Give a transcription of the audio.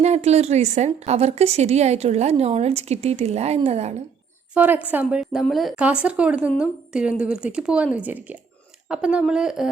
ആയിട്ടുള്ളൊരു റീസൺ അവർക്ക് ശരിയായിട്ടുള്ള നോളജ് കിട്ടിയിട്ടില്ല എന്നതാണ്. ഫോർ എക്സാമ്പിൾ, നമ്മൾ കാസർഗോഡ് നിന്നും തിരുവനന്തപുരത്തേക്ക് പോകാമെന്ന് വിചാരിക്കുക. അപ്പം നമ്മൾ